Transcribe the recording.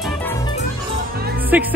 6.